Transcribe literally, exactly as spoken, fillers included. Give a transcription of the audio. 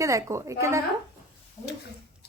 দেখো, একে দেখো।